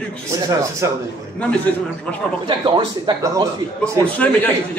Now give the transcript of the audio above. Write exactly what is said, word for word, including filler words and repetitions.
C'est ça, c'est ça. Non, mais c'est vachement important. D'accord, on le sait, d'accord. Ensuite. On le sait, mais il y a